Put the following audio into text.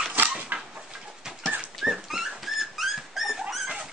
(no speech)